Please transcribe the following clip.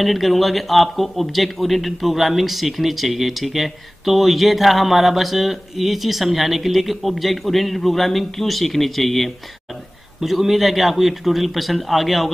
करूंगा कि आपको object oriented programming सीखनी चाहिए, ठीक है। तो ये था हमारा बस ये चीज़ समझाने के लिए कि object oriented programming क्यों सीखनी चाहिए। मुझे उम्मीद है कि आपको ये ट्यूटोरियल पसंद आ गया होगा।